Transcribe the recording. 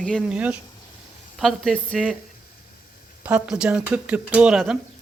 Gelmiyor. Patatesi, patlıcanı küp küp doğradım.